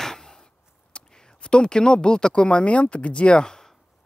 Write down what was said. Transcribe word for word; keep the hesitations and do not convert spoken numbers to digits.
В том кино был такой момент, где